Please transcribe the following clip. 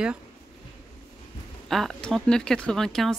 À 39,95.